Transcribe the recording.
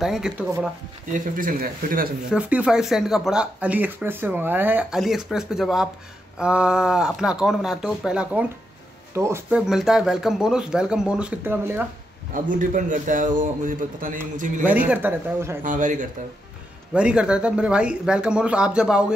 बताएंगे कितने का पड़ा? ये 50 सेंट का है, 55 सेंट का। 55 सेंट का पड़ा। अली एक्सप्रेस से मंगाया है। अली एक्सप्रेस पे जब आप अपना अकाउंट बनाते हो, पहला अकाउंट, तो उस पर मिलता है welcome bonus. Welcome bonus कितने का मिलेगा? अब वो डिपेंड करता है, वो मुझे पता नहीं, मुझे मिल वेरी करता रहता है वो शायद। हाँ, वेरी करता है, वेरी करता रहता है मेरे भाई। Welcome bonus आप जब आओगे।